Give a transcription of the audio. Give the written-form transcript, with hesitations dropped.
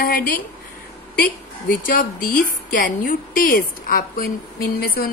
Heading, tick which of these can you taste. आपको इनमें से।